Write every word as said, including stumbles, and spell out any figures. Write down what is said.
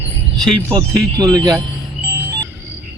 সেই পথেই চলে যায়।